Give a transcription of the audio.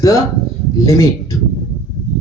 The limit.